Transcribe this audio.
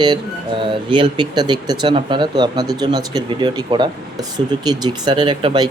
Real পিকটা দেখতে চান আপনারা, তো আপনাদের জন্য আজকের ভিডিওটি করা। সুজুকি জিক্সারের একটা বাইক।